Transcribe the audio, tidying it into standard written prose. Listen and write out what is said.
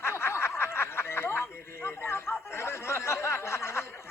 นะครับใน TKP นะครับแล้วก็ขอถ่ายรูปขอถ่ายรูป